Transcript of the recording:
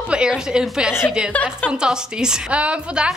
Mijn eerste impressie dit. Echt fantastisch. Vandaag